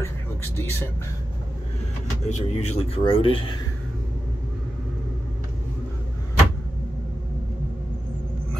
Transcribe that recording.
Looks decent. Those are usually corroded.